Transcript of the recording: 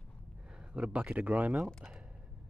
Got a bucket of grime out.